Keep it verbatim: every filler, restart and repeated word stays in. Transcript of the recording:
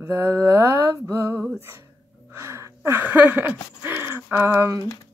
The Love Boat. um.